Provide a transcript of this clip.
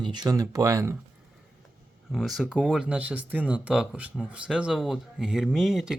Нічого не паяно. Високовольтна частина також. Ну, все завод. Герметик.